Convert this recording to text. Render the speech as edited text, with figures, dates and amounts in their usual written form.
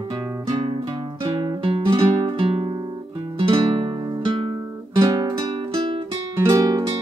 (no speech)